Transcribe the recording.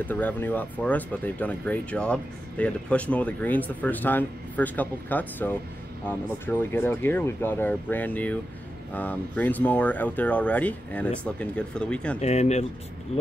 The revenue up for us, but they've done a great job. They had to push mow the greens the first time, first couple of cuts, so it looks really good out here. We've got our brand new greens mower out there already, and it's looking good for the weekend. And it